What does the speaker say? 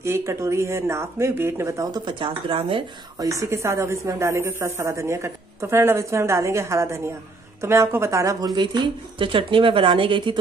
एक कटोरी है नाप में, वेट में बताऊं तो 50 ग्राम है। और इसी के साथ अब इसमें हम डालेंगे फ्रेश हरा धनिया कट। तो फ्रेंड अब इसमें हम डालेंगे हरा धनिया। तो मैं आपको बताना भूल गई थी, जब चटनी मैं बनाने गई थी तो।